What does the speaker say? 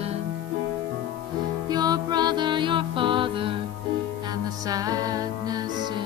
Your brother, your father, and the sadness.